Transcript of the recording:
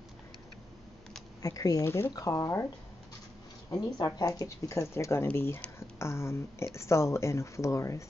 I created a card, and these are packaged because they're going to be sold in a florist.